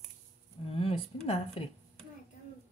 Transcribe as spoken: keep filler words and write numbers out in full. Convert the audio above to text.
Hum, espinafre.